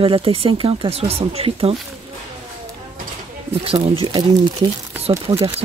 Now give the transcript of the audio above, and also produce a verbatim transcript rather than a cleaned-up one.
Va de la taille cinquante à soixante-huit ans. Donc, sont vendus à l'unité, soit pour garçons.